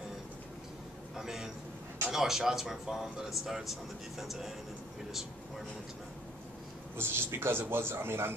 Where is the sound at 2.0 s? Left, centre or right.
Centre.